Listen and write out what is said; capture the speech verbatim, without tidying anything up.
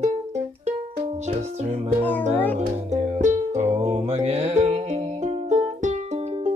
Just remember when you're home again.